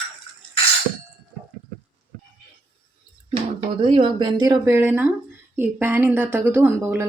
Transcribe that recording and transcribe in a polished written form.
ನೋಡ್ಬೋದು, ಇವಾಗ ಬೆಂದಿರೋ ಬೇಳೆನ ಈ ಪ್ಯಾನಿಂದ ತೆಗೆದು ಒಂದು ಬೌಲಲ್ಲಿ.